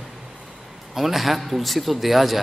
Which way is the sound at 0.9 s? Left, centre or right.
Centre.